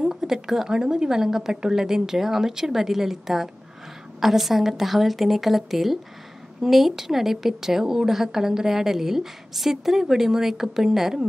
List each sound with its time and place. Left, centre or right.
0.0 s a woman's voice: centre